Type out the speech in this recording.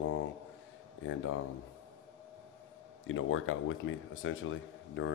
Along and work out with me essentially during.